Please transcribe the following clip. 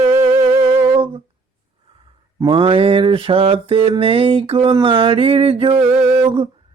মায়ের সাথে নেই কো নারীর যোগ।